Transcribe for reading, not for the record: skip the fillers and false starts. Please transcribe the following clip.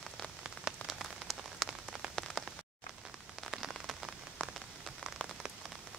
(no speech)